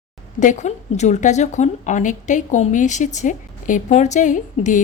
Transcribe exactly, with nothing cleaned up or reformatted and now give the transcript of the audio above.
দেখুন, ঝোলটা যখন অনেকটাই কমে এসেছে, এ পর্যায়ে দিয়ে